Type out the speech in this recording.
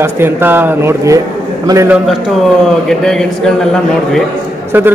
ಜಾಸ್ತಿ ಅಂತ ನೋಡಿದ್ವಿ. ಆಮೇಲೆ ಇಲ್ಲೊಂದಷ್ಟು ಗೆಡ್ಡೆ ಗೆಣಸುಗಳನ್ನೆಲ್ಲ ನೋಡಿದ್ವಿ. ಸೊ ಇದ್ರ